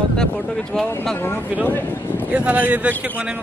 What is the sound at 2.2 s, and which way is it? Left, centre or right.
Speech, centre.